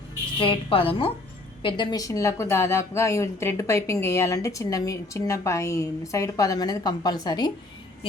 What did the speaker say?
Straight పాదము. పెద్ద మిషన్లకు దాదాపుగా ఈ థ్రెడ్ పైపింగ్ వేయాలంటే చిన్న సైడ్ పాదం అనేది కంపల్సరీ.